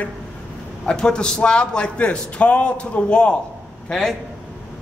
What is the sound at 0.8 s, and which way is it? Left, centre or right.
A man's voice, centre.